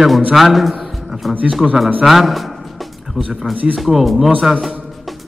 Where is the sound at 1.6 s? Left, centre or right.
Centre.